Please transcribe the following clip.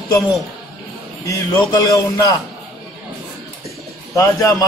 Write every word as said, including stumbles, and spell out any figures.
ప్రభుత్వము ఈ లోకల్గా ఉన్న తాజా.